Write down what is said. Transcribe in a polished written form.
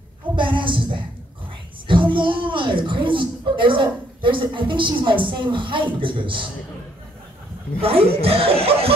How badass is that? Crazy. Come on. It's crazy. I think she's my same height. Look at this. Right?